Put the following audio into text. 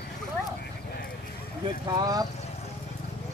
หยุดครับ